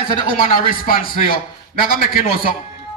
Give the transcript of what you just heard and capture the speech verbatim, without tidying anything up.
So the woman a response to you. I'm gonna make you know something.